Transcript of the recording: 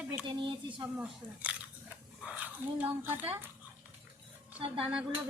বেটে নিয়েছি সব মশলা। আমি লঙ্কাটা সব দানাগুলো।